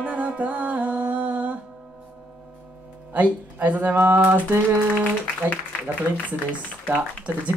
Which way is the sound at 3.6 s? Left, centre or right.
Right.